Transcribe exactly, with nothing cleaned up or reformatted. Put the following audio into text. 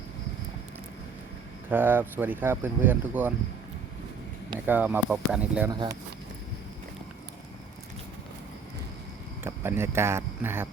ครับ สวัสดีครับเพื่อนๆทุกคน นี่ก็มาพบกันอีกแล้วนะครับ กับบรรยากาศนะครับ